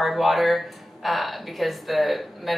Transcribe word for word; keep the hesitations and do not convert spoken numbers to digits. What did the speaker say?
Hard water, uh, because the